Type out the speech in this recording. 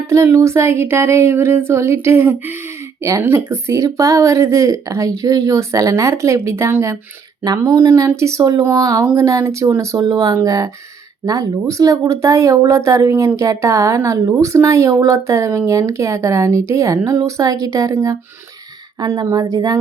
நேரத்தில் லூஸ் ஆக்கிட்டாரே இவர் சொல்லிட்டு எனக்கு சிரிப்பாக வருது. ஐயோயோ, சில நேரத்தில் இப்படி தாங்க. நம்ம ஒன்று நினச்சி சொல்லுவோம், அவங்க நினச்சி ஒன்று சொல்லுவாங்க. நான் லூஸில் கொடுத்தா எவ்வளோ தருவீங்கன்னு கேட்டால், நான் லூஸ்னால் எவ்வளோ தருவீங்கன்னு கேட்குறான்னுட்டு என்ன லூஸ் ஆக்கிட்டாருங்க. அந்த மாதிரி தாங்க.